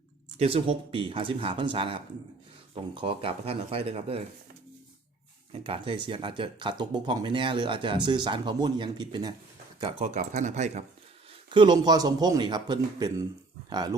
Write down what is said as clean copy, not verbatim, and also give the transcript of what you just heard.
76 ปี 55 พรรษานะครับ ต้องขอกราบประทานอภัยด้วยครับเด้อ ในการใช้เสียงอาจจะขาดตกบกพร่องไปแน่ หรืออาจจะสื่อสารข้อมูลอิหยังผิดไปแน่ก็ขอกราบประทานอภัยครับ คือหลวงพ่อสมพงษ์นี่ครับเพิ่นเป็น